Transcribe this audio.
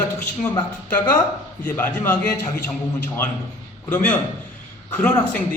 듣기 싫은 건 막 듣다가 이제 마지막에 자기 전공을 정하는 거예요. 그러면 그런 학생들이.